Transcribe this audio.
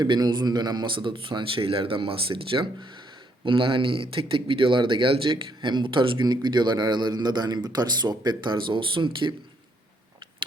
Beni uzun dönem masada tutan şeylerden bahsedeceğim. Bunlar hani tek tek videolarda gelecek. Hem bu tarz günlük videolar aralarında da hani bu tarz sohbet tarzı olsun ki.